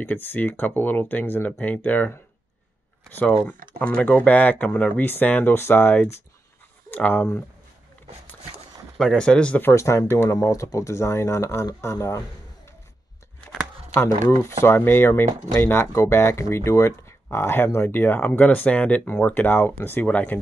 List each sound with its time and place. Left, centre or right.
0.0 s speech: left
4.0 s speech: left
5.5 s speech: left
6.9 s speech: left
8.9 s speech: centre
9.6 s speech: left
10.3 s speech: left
13.9 s speech: left
19.4 s speech: left
20.1 s speech: left